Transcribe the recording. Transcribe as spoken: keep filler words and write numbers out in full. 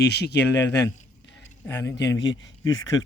Değişik yerlerden, yani diyelim ki yüz kök.